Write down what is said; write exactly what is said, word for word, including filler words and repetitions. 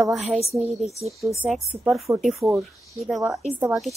दवा है इसमें, ये देखिए प्रोसेक super forty four, ये दवा, इस दवा के।